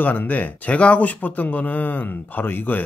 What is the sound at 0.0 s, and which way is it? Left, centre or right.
Speech, left.